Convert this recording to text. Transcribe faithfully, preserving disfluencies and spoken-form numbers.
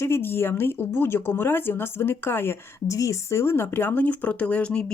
Від'ємний, у будь-якому разі у нас виникає дві сили, напрямлені в протилежний бік.